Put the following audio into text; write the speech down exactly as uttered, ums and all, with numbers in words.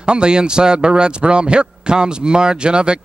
On the inside, Barrett's Brom. Here comes Margin of Victory.